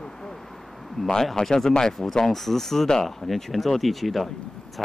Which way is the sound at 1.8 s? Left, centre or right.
Centre.